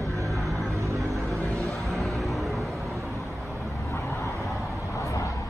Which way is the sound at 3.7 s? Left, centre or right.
Left.